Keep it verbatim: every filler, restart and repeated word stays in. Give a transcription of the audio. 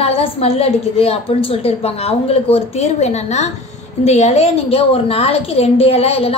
தான் ஸ்மெல் அடிக்குது அப்படின்னு சொல்லிட்டு இருப்பாங்க. அவங்களுக்கு ஒரு தீர்வு என்னென்னா, இந்த இலையை நீங்கள் ஒரு நாளைக்கு ரெண்டு இலை இல்லைன்னா